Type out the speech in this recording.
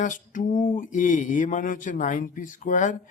Two A, এ মানে হচ্ছে nine P square.